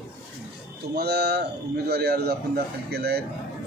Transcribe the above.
तुम्हाला उमेदवारी अर्ज आपण दाखल केला आहे.